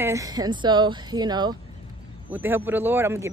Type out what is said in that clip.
And so, you know, with the help of the Lord, I'm gonna get